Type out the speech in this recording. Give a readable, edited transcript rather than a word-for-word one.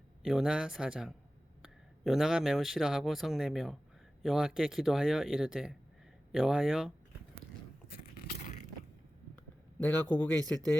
요나 4장. 요나가 매우 싫어하고 성내며 여호와께 기도하여 이르되 여호와여, 내가 고국에 있을 때에.